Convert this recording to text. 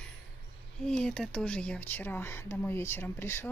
И это тоже я вчера домой вечером пришла.